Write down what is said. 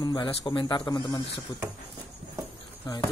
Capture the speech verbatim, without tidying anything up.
Membalas komentar teman-teman tersebut. Nah, itu.